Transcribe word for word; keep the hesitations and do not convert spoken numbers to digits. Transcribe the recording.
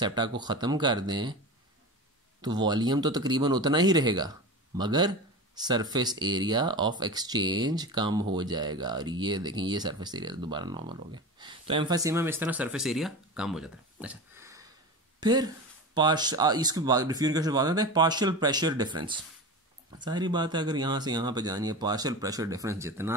Septa को ख़त्म कर दें तो वॉल्यूम तो तकरीबन उतना ही रहेगा, मगर surface area of exchange कम हो जाएगा। और ये देखें, ये सरफेस एरिया दोबारा नॉर्मल हो गया। तो एम्फाइसीमा में इस तरह सरफेस एरिया कम हो जाता है। अच्छा, फिर पार्श इसके बाद डिफ्यूजन के बाद आते हैं partial pressure difference. सारी बात है, अगर यहाँ से यहाँ पे जानी है, partial pressure difference जितना।